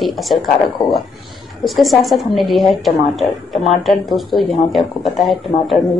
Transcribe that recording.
ही असरकारक होगा। उसके साथ साथ हमने लिया है टमाटर। टमाटर दोस्तों यहाँ पे आपको पता है टमाटर में।